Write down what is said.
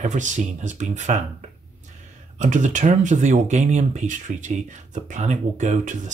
Ever seen has been found. Under the terms of the Organian Peace Treaty, the planet will go to the